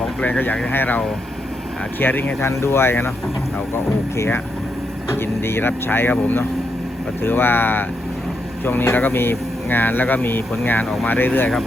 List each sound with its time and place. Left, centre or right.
0.2 s speech: left
2.5 s speech: left
5.0 s speech: left